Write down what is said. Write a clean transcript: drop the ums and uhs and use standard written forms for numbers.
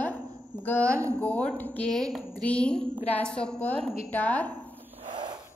Girl, goat, gate, green, grasshopper, guitar.